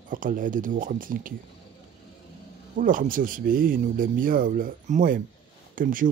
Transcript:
أقل عدد هو 50 كيلو ولا 75 ولا 100 ولا، المهم كنمشيو.